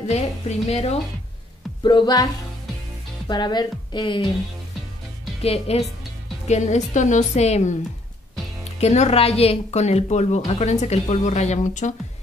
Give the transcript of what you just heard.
De primero probar para ver que esto no se, que no raye con el polvo. Acuérdense que el polvo raya mucho.